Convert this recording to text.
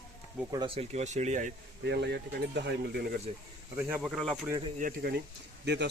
बोकड असेल किंवा शेळी आहे, तर यांना या ठिकाणी 10 ml देणं गरजेचं आहे. आता ह्या बकराला आपण या ठिकाणी देत असतो.